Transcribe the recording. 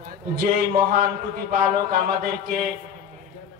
যেই মহান প্রতিপালক আমাদেরকে।